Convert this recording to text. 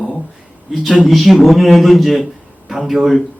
2025년에도 이제 반격을.